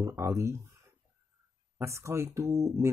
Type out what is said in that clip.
Ali, asqaitu min.